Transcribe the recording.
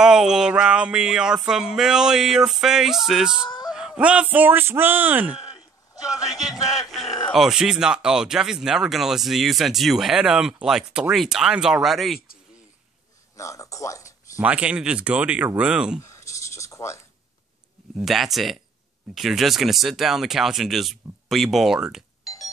All around me are familiar faces. Run, Forrest, run! Jeffy, get back here! Oh, she's not. Oh, Jeffy's never gonna listen to you since you hit him like 3 times already. No, quiet. Why can't you just go to your room? Just quiet. That's it. You're just gonna sit down on the couch and just be bored.